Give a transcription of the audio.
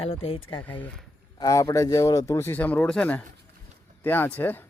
ચાલો તે હિંચકા ખાઈએ. આ આપણે જે ઓલો તુલસીશ્યામ રોડ છે ને ત્યાં છે.